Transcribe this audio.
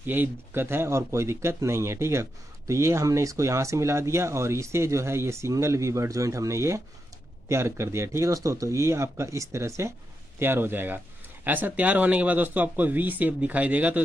यही दिक्कत है और कोई दिक्कत नहीं है, ठीक है। तो ये हमने इसको यहाँ से मिला दिया और इसे जो है ये single we butt joint हमने ये तैयार कर दिया, ठीक है दोस्तों। तो ये आपका इस तरह से तैयार हो जाएगा। ऐसा तैयार होने के बाद दोस्तों आपको वी शेप दिखाई देगा। तो